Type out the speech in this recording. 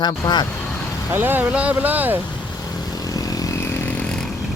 ข้ามฟาก ไปเลยไปเลยไปเลย